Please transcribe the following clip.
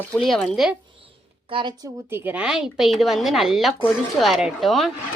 புளியை வந்து கரைச்சி ஊற்றிக்கிறேன். இப்போ இது வந்து நல்லா கொதித்து வரட்டும்.